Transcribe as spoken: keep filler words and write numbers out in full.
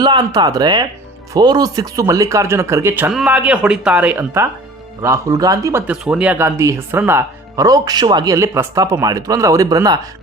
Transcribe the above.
ಇಲ್ಲ ಅಂತಾದ್ರೆ four six Mallikarjuna Kharge ಚೆನ್ನಾಗೇ ಹೊಡಿತಾರೆ ಅಂತ ರಾಹುಲ್ ಗಾಂಧಿ ಮತ್ತೆ ಸೋನಿಯಾ ಗಾಂಧಿ ಹೆಸರನ್ನ ಪರೋಕ್ಷವಾಗಿ ಅಲ್ಲಿ ಪ್ರಸ್ತಾಪ ಮಾಡಿದ್ರು. ಅಂದ್ರೆ ಅವರಿಬ್ಬರನ್ನ.